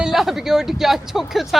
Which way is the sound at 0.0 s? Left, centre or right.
Centre.